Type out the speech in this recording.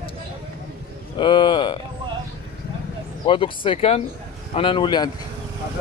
وهذوك السيكان أنا نولي عندك.